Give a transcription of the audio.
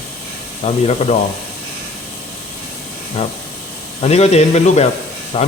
สาม V แล้วก็ draw นะครับ อันนี้ก็จะเห็นเป็นรูปแบบสาม